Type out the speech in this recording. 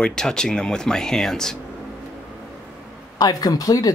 Touching them with my hands. I've completed